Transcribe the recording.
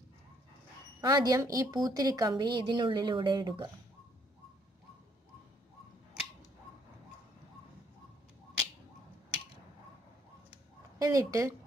ആദ്യം ഈ പൂത്തിരി കമ്പി ഇതിനുള്ളിലൂടെ ഇടുക. എന്നിട്ട്